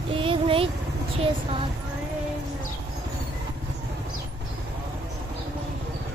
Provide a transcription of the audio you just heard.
एक नहीं, 6-7।